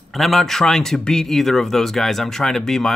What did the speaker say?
And I'm not trying to beat either of those guys. I'm trying to be my